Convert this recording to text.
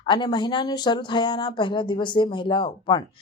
અને મહિનાનું શરૂ થયાના પહેલા દિવસે મહિલાઓ પણ.